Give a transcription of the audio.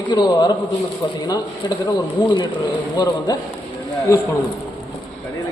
Kilo அரப்பு தூளுக்கு பார்த்தீங்கன்னா கிட்டத்தட்ட ஒரு 3 லிட்டர் மோரை வந்து யூஸ் பண்ணணும்.